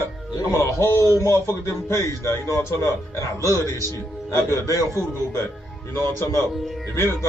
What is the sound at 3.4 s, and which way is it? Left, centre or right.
Speech, left.